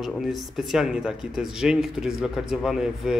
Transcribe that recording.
On jest specjalnie taki, to jest grzejnik, który jest zlokalizowany w